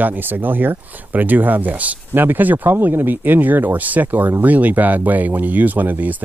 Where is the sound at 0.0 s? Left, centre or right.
Right.